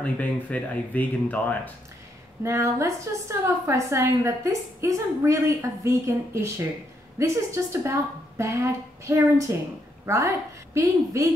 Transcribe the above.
Being fed a vegan diet. Now, let's just start off by saying that this isn't really a vegan issue. This is just about bad parenting, right? Being vegan.